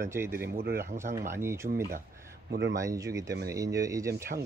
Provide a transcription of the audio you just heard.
저희들이 물을 항상 많이 줍니다. 물을 많이 주기 때문에 이 점.